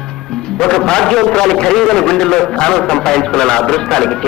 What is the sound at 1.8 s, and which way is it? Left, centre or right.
A man's voice, centre.